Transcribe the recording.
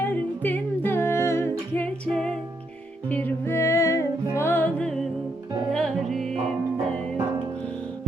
Derdim dökecek bir vefalı yarim de yok.